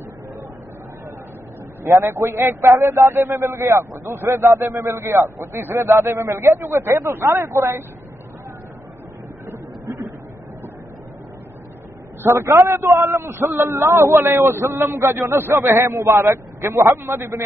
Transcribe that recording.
यानी कोई एक पहले दादे में मिल गया, कोई दूसरे दादे में मिल गया, कोई तीसरे दादे में मिल गया, चूंकि थे तो सारे कुरैश। सरकार दो आलम सल्लल्लाहु अलैहि वसल्लम का जो नसब है मुबारक कि मोहम्मद इब्न।